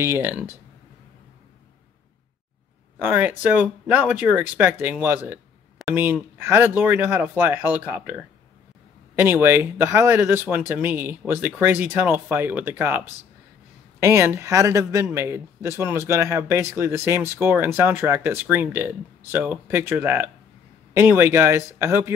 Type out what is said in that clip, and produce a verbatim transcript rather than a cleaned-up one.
The end. Alright, so not what you were expecting, was it? I mean, how did Laurie know how to fly a helicopter? Anyway, the highlight of this one to me was the crazy tunnel fight with the cops. And, had it have been made, this one was gonna have basically the same score and soundtrack that Scream did, so picture that. Anyway guys, I hope you